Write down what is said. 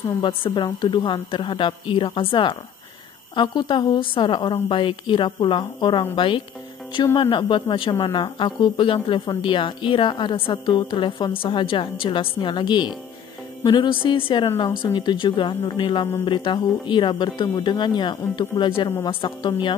Membuat sebarang tuduhan terhadap Ira Kazar. Aku tahu Sarah orang baik, Ira pula orang baik. Cuma nak buat macam mana, aku pegang telefon dia, Ira ada satu telefon sahaja, jelasnya lagi. Menerusi siaran langsung itu juga, Nurnilam memberitahu Ira bertemu dengannya untuk belajar memasak tom yum.